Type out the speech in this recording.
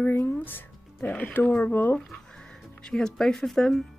Rings. They're adorable. She has both of them.